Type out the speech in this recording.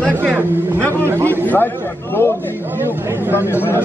Zdaj, če kdo ni bil,